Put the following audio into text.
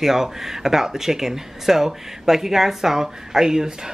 Y'all about the chicken. So like you guys saw, I used